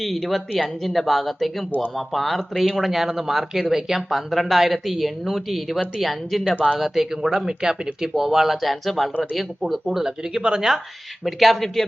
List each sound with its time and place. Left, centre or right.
0.0 s speech: centre
9.9 s speech: centre
11.3 s speech: centre